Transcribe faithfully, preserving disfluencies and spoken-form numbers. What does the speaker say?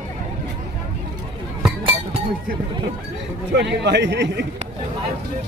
भाई।